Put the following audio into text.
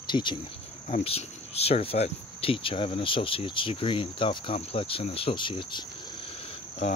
Teaching. I'm certified teacher. I have an associate's degree in golf complex and associate's.